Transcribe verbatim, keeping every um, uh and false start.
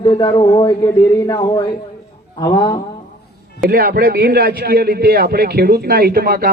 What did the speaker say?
હોદ્દેદારો હોય કે ડેરીના હોય, આવા એટલે આપણે બિન રાજકીય રીતે આપણે ખેડૂતના હિતમાં કામ.